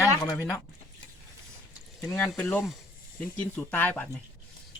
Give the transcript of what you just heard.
ยังพ่อแม่พี่น้อง เห็นงานเป็นลม เห็นกินสู่ตายบัดนี้